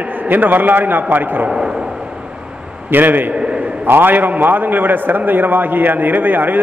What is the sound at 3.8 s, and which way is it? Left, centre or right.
A man's voice, right.